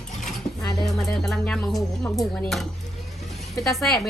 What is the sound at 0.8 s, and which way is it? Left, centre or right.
Music, centre.